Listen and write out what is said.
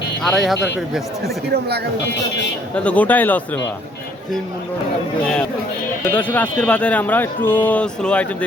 2500 করে বেচতেছি। তাহলে তো গোটাই লস রে বা। 3 মণ। হ্যাঁ। তো দর্শক, আজকের বাজারে আমরা একটু স্লো আইটেম।